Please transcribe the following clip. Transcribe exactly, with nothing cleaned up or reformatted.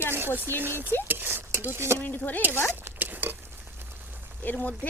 আমি কষিয়ে নিয়েছি দু তিন মিনিট ধরে। এবার এর মধ্যে।